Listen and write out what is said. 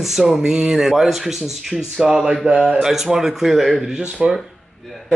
So mean, and why does Christian treat Scott like that? I just wanted to clear the air. Did you just fart? Yeah.